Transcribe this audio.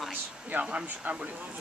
Yeah, I would.